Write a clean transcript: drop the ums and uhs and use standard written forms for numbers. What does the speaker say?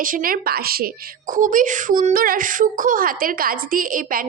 স্টেশনের পাশে। খুবই সুন্দর আর সূক্ষ্ম হাতের কাজ দিয়ে এই।